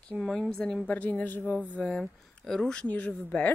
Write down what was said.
Moim zdaniem bardziej na żywo w róż niż w beż.